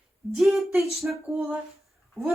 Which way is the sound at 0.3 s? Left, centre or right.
Centre.